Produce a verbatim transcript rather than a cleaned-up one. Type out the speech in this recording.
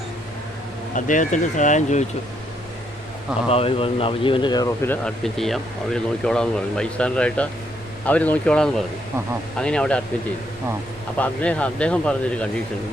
അദ്ദേഹത്തിന്റെ സഹായം ചോദിച്ചു. അപ്പോൾ അവർ പറഞ്ഞു, നവജീവന്റെ കെയർ ഓഫിൽ അഡ്മിറ്റ് ചെയ്യാം, അവർ നോക്കിക്കോളാമെന്ന് പറഞ്ഞു. ബൈസ്റ്റാൻഡറായിട്ട് അവർ നോക്കിക്കോളാമെന്ന് പറഞ്ഞു. ആ ആ അങ്ങനെ അവിടെ അഡ്മിറ്റ് ചെയ്തു. ആ അപ്പോൾ അദ്ദേഹം അദ്ദേഹം പറഞ്ഞൊരു കണ്ടീഷൻ.